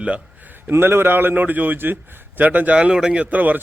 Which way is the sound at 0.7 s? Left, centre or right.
Right.